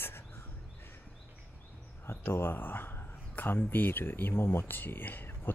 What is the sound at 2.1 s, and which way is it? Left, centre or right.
Speech, left.